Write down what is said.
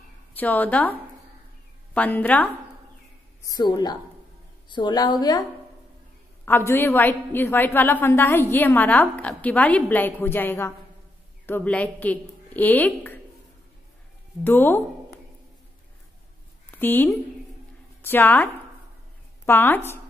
14, 15, 16, 16 हो गया। अब जो ये व्हाइट वाला फंदा है ये हमारा अब की बार ये ब्लैक हो जाएगा। तो ब्लैक के 1, 2, 3, 4, 5।